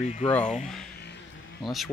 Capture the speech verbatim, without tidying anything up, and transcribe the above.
Regrow. Unless